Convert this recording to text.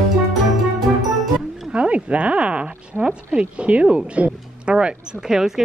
I like that. That's pretty cute. All right, so Kaylee's going